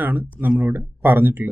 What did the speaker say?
ആണ് നമ്മളോട് പറഞ്ഞിട്ടുള്ളത്.